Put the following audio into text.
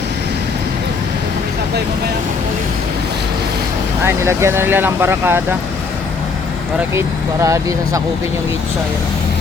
Sabay mamaya makulit. Ay, nilagyan na nila ng barakada. Barricade para di sasakupin yung EDSA. Yun.